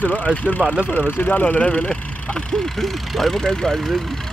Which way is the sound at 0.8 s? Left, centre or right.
Left.